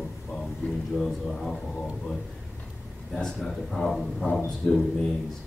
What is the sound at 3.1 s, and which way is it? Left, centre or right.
Speech, centre.